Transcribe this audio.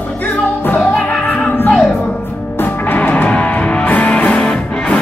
Get on down there.